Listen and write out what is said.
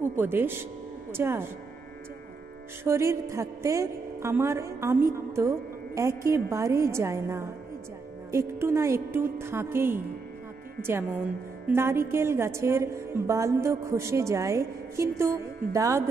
উপদেশ 4। শরীর থাকতে আমার আমিত্ব একেবারে যায় না, একটু না একটু থাকেই। যেমন নারিকেল গাছের বালদ খসে যায়, কিন্তু দাগ।